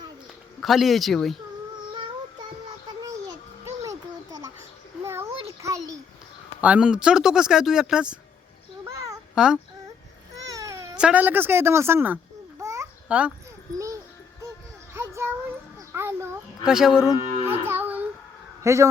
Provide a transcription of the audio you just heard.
खाली यायची वय. उतरला तर नाही येत, तुम्हीच उतरा, उड खाली. आणि मग चढतो कसं काय तू एकटाच? हा, चढायला कसं काय येतं मला सांग ना. हा. मी ते हजावून आलो. कशावरून? हजावून. हे.